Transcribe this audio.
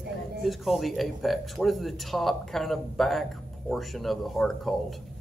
It's called the apex. What is the top kind of back portion of the heart called?